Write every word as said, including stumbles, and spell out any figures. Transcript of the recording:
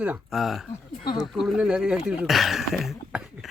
ஆ. கொக்கு விழுந்து நிறைய எடுத்துக்கிட்டு இருக்கோம்.